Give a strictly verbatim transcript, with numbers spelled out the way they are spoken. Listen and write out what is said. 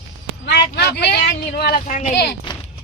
माझ्यात मापाची आणली आणि मला सांगायची.